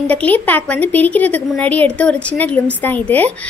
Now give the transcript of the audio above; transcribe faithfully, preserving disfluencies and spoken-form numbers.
இந்த clay back வந்து பிரிக்கிறதுக்கு முன்னாடி எடுத்த ஒரு சின்ன கிளிம்ஸ் தான் இது.